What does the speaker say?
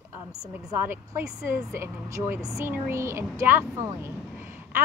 some exotic places and enjoy the scenery, and definitely,